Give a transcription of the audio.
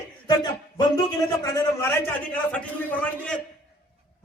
तर त्या बंदुकीने त्या प्राण्यांना मारायच्या अधिकारासाठी तुम्ही परवानगी दिलेत.